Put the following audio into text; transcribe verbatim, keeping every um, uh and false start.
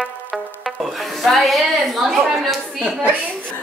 Ryan, long time no see, buddy.